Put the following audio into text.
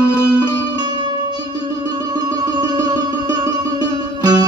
(no speech)